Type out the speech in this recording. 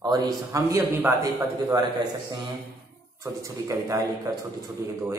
और इस हम भी अपनी बातें पद्य के द्वारा कह सकते हैं, छोटी छोटी कविताएं लिखकर, छोटी छोटी दोहे।